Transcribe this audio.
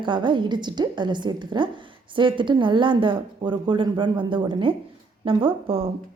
இடிச்சிட்டு அதில் சேர்த்துக்கிறேன். சேர்த்துட்டு நல்லா அந்த ஒரு கோல்டன் ப்ரௌன் வந்த உடனே நம்ம இப்போ